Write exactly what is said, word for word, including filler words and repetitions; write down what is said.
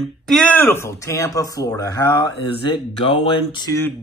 Beautiful Tampa, Florida. How is it going today?